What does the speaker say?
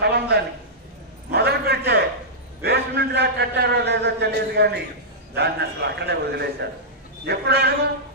స్థలం దానికి మొదలు పెడితే బేస్మెంట్ దాకా కట్టారో లేదో తెలియదు కానీ దాన్ని అసలు అక్కడే వదిలేశారు. ఎప్పుడు అడుగు?